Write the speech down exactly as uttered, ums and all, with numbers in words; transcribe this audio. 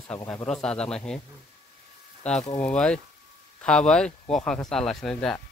Samung khai phuru chajaknai hi. Tak omo bai kha bai wok kha chalaisinai da.